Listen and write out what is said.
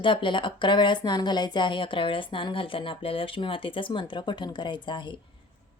आपल्याला 11 वेळा स्नान घालायचे आहे. 11 वेळा स्नान घालताना आपल्याला लक्ष्मी मातेचाच मंत्र पठण करायचा आहे.